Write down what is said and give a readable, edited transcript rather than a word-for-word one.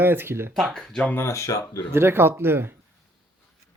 Etkili. Tak, camdan aşağı atlıyorum. Direkt atlıyor.